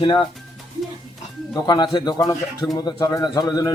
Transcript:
না। দোকান আছে, দোকানও ঠিক মতো চলে না, জলের জন্য।